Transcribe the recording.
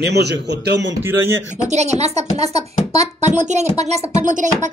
Не може хотел, монтирање. Монтирање, настап, настап, пат, пак монтирање, пак настап, пак монтирање, пак.